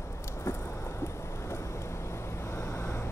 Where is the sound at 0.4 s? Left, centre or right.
Left.